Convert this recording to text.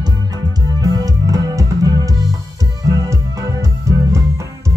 (no speech)